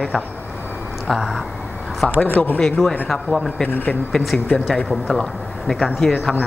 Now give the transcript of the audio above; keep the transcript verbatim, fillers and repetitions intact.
กับ ฝากไว้กับตัวผมเองด้วยนะครับเพราะว่ามันเป็นเป็นเป็นสิ่งเตือนใจผมตลอดในการที่จะทำงาน